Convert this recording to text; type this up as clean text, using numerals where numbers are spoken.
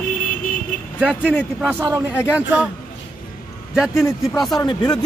Je chini Tiprasa rokni against o, je chini Tiprasa rokni biruddhe.